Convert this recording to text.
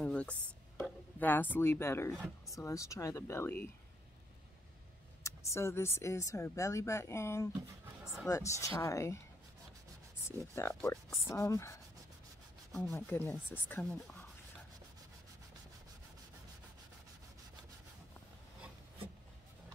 It looks vastly better. So let's try the belly. So this is her belly button. So let's try, see if that works. Oh my goodness, it's coming off.